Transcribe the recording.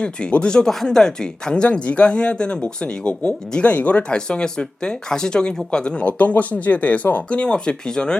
뒤, 뭐 늦어도 한 달 뒤, 당장 네가 해야 되는 몫은 이거고 네가 이거를 달성했을 때 가시적인 효과들은 어떤 것인지에 대해서 끊임없이 비전을